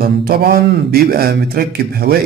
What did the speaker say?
طبعا بيبقى متركب هوائي.